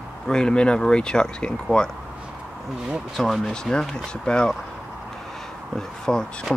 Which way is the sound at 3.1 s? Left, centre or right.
Centre.